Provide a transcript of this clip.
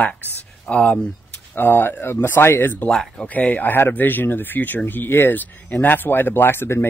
Blacks. Messiah is black, okay? I had a vision of the future, and he is, and that's why the blacks have been made.